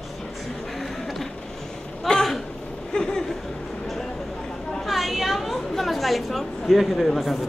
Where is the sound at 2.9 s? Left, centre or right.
Centre.